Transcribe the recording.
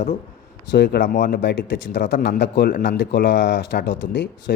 So ఇక్కడ అమ్మవారిని బయటకు తెచ్చిన తర్వాత నందికోల స్టార్ట్ అవుతుంది. సో.